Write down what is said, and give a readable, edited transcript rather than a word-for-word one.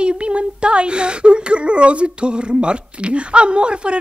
Iubim în taină. Îngrozitor martir. Amor fără.